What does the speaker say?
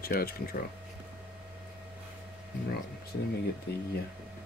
Charge control. Right, so then we get the